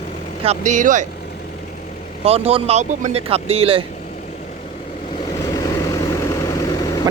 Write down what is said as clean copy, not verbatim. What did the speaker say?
ขับดีด้วย พอ control เบาปุ๊บมันจะขับดีเลย